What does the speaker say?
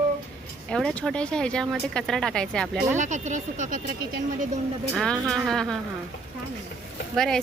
एवढ्या छोट्याशा ह्याच्यामध्ये कचरा टाकायचा आहे आपल्याला. ओला कचरा, सुका कचरा, किचन मध्ये दोन डबे. हा हा हा हा हा छान आहे. बरं आहे.